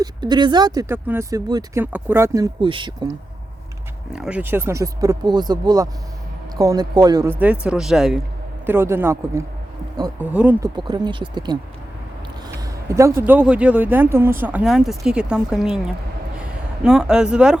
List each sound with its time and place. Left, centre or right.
0.0 s speech: centre
4.1 s speech: centre
10.8 s speech: centre